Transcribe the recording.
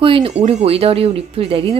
코인 오르고 이더리움, 리플 내리는.